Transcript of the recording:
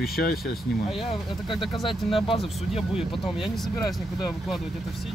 Запрещаю себя снимать. А я, это как доказательная база в суде будет потом. Я не собираюсь никуда выкладывать это все.